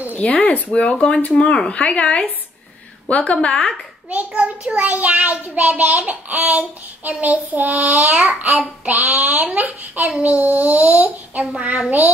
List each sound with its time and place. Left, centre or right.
0.3 s speech: left; by 1.8 s centre
1.8 s speech: left
4.3 s a child's voice: right
4.8 s child singing: right
9.6 s a child's voice: right
10.4 s child singing: right; by 11.9 s centre